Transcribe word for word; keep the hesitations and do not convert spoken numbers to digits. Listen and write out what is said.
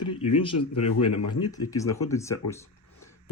І він же реагує на магніт, який знаходиться ось.